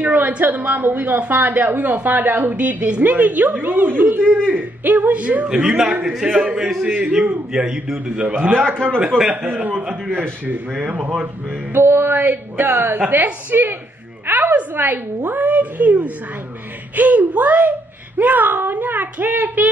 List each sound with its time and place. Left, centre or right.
0.0 s a sound: right
0.4 s a man's voice: right
6.9 s speech: right
7.5 s a man's voice: centre
8.3 s speech: right
10.8 s a man's voice: right
11.7 s a sound: right
13.1 s speech: right